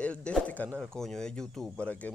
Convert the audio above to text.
De este canal, coño, de YouTube, para que